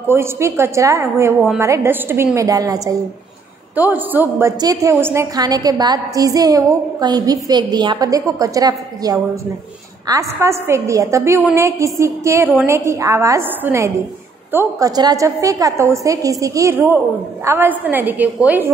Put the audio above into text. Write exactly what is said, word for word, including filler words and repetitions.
कोई भी कचरा है वो हमारे डस्टबिन में डालना चाहिए। तो जो बच्चे थे उसने खाने के बाद चीज़ें है वो कहीं भी फेंक दी। यहाँ पर देखो कचरा किया हुआ उसने आसपास फेंक दिया। तभी उन्हें किसी के रोने की आवाज़ सुनाई दी। तो कचरा जब फेंका तो उसे किसी की रो आवाज़ सुनाई दी कि कोई।